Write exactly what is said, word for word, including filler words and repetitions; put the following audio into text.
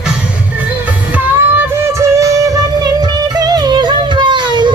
பாதி ஜீவன் எண்ணி தேகம்.